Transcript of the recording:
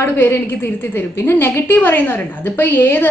പേര് എനിക്ക് തിരുത്തി തരും. പിന്നെ നെഗറ്റീവ് പറയുന്നവരുണ്ട്. അതിപ്പോ ഏത്